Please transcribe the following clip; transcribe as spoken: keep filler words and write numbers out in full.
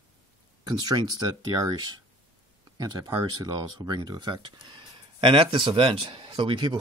constraints that the Irish anti-piracy laws will bring into effect. And at this event, there'll be people